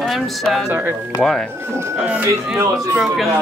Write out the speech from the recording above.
I'm sad. Sorry. Why? It was broken.